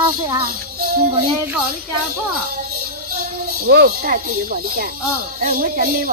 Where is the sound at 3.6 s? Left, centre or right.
Right.